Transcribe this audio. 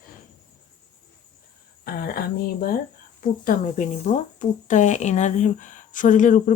আর আমি এবার পুটটা মেপে নিব। পুটটা এনার শরীরের উপরে।